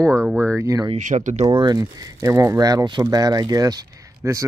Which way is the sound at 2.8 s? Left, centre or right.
Right.